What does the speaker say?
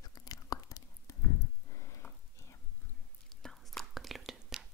Quindi non conta niente. E dà un sacco di lucentezza.